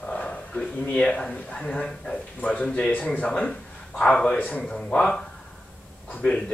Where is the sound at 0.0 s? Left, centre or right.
Left.